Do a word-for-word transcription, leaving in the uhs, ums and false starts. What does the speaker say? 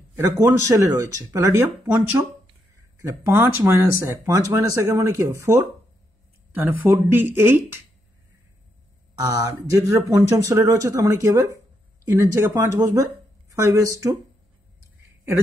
এটা কোন শেলে রয়েছে? প্যালাডিয়াম পঞ্চম। তাহলে পাঁচ মাইনাস এক, পাঁচ মাইনাস একের মানে কি হবে? ফোর, তাহলে four D eight. আর যেটা পঞ্চম শেলে রয়েছে তার মানে কি হবে? এনের জায়গায় পাঁচ বসবে, five S two. এটা।